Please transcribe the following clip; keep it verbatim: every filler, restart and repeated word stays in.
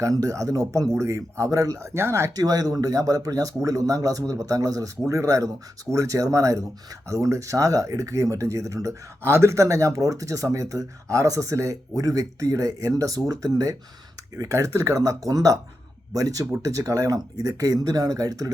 കണ്ട് അതിനൊപ്പം കൂടുകയും അവരെ ഞാൻ ആക്റ്റീവായതുകൊണ്ട് ഞാൻ പലപ്പോഴും ഞാൻ സ്കൂളിൽ ഒന്നാം ക്ലാസ് മുതൽ പത്താം ക്ലാസ് വരെ സ്കൂൾ ലീഡറായിരുന്നു, സ്കൂളിൽ ചെയർമാനായിരുന്നു. അതുകൊണ്ട് ശാഖ എടുക്കുകയും മറ്റും ചെയ്തിട്ടുണ്ട്. അതിൽ തന്നെ ഞാൻ പ്രവർത്തിച്ച സമയത്ത് ആർ എസ് എസിലെ ഒരു വ്യക്തിയുടെ, എന്റെ സുഹൃത്തിന്റെ കഴുത്തിൽ കിടന്ന കൊന്ത വലിച്ചു പൊട്ടിച്ച് കളയണം, ഇതൊക്കെ എന്തിനാണ് കഴുത്തിൽ.